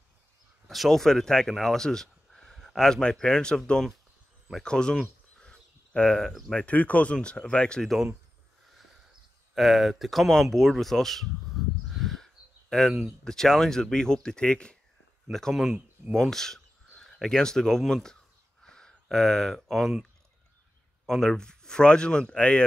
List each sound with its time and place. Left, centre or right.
0.7 s speech: centre
5.4 s a sound: centre
6.6 s speech: left
7.8 s speech: centre
9.6 s speech: centre
15.3 s speech: centre
18.6 s a sound: centre
19.0 s speech: centre
21.1 s speech: centre